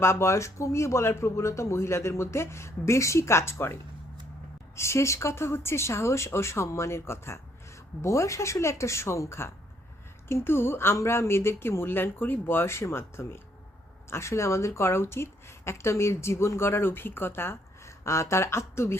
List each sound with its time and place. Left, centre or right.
0.0 s a woman's voice: left